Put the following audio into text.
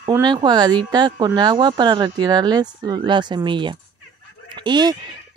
Una enjuagadita con agua para retirarles la semilla. Y